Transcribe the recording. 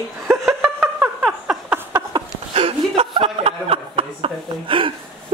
Can you get the fuck out of my face with that thing?